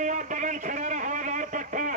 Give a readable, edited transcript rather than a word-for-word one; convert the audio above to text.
बदन छरारा हवादार पट्टा।